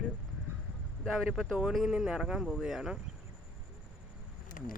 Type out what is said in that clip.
ഇത് അവരിപ്പോൾ തോണിയിൽ നിന്ന് ഇറങ്ങാൻ പോവുകയാണ്.